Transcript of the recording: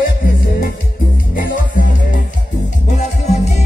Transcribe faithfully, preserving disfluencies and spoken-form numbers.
Voy a crecer y lo vas a ver. Con lástima.